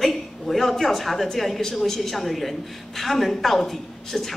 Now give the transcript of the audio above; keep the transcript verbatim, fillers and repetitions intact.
哎，我要调查的这样一个社会现象的人，他们到底是藏。